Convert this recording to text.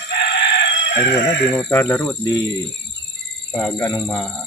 Ay wala, di makalaro at di pag anong.